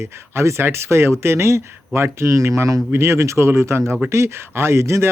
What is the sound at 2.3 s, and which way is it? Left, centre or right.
Speech, right.